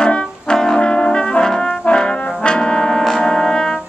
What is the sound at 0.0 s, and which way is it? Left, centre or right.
Brass instrument, centre.